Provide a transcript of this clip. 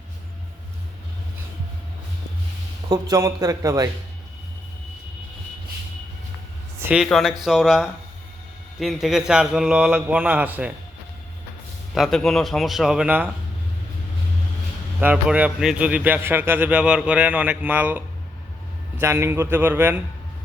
খুব চমৎকার একটা বাইক। সিট অনেক চওড়া, 3 থেকে 4 জন লওয়া লাগবে অনায়াসে, তাতে কোনো সমস্যা হবে না। তারপরে আপনি যদি ব্যবসার কাজে ব্যবহার করেন, অনেক মাল জার্নিং করতে পারবেন।